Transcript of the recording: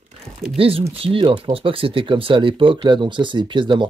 Des outils, alors je pense pas que c'était comme ça à l'époque, là, donc ça c'est des pièces d'amortisseur.